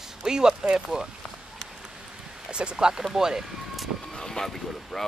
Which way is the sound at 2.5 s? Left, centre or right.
Right.